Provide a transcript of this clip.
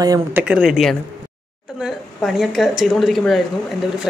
മുട്ടക്കറി റെഡിയാണ്. പെട്ടെന്ന് പണിയൊക്കെ ചെയ്തുകൊണ്ടിരിക്കുമ്പോഴായിരുന്നു എന്റെ ഒരു